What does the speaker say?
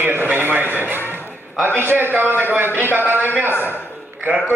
Это, понимаете? Отвечает команда КВН «Три кота на мясо». Какой